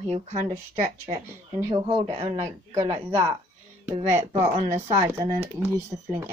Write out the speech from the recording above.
He'll kind of stretch it and he'll hold it and like go like that with it, but on the sides, and then he used to fling.